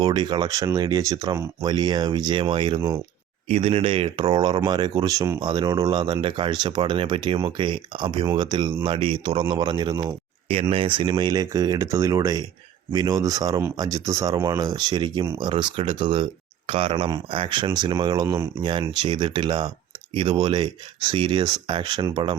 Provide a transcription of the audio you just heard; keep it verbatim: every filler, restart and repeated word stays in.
കോടി കളക്ഷൻ നേടിയ ചിത്രം വലിയ വിജയമായിരുന്നു. ഇതിനിടെ ട്രോളർമാരെക്കുറിച്ചും അതിനോടുള്ള തന്റെ കാഴ്ചപ്പാടിനെ പറ്റിയുമൊക്കെ അഭിമുഖത്തിൽ നടി തുറന്നു പറഞ്ഞിരുന്നു. എന്നെ സിനിമയിലേക്ക് എടുത്തതിലൂടെ വിനോദ് സാറും അജിത്ത് സാറുമാണ് ശരിക്കും റിസ്ക് എടുത്തത്. കാരണം ആക്ഷൻ സിനിമകളൊന്നും ഞാൻ ചെയ്തിട്ടില്ല. ഇതുപോലെ സീരിയസ് ആക്ഷൻ പടം.